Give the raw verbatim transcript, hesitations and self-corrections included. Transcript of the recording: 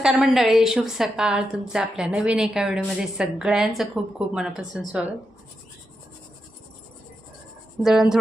नमस्कार मंडळी, शुभ सकाळ. तुमचं आपल्या नवीन एका व्हिडिओमध्ये सगळ्यांचं खूप खूप मनापासून स्वागत. दळण.